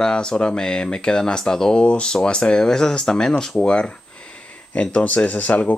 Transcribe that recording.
Ahora me quedan hasta 2 o hasta a veces hasta menos jugar. Entonces es algo.